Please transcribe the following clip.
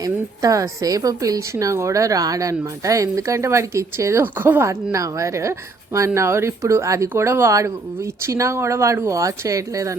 ఎంతసేపు పిలిచినా కూడా రాడనమాట. ఎందుకంటే వాడికి ఇచ్చేది ఒక 1 అవర్, 1 అవర్. ఇప్పుడు అది కూడా వాడు ఇచ్చినా కూడా వాడు వాచ్ చేయట్లేదు.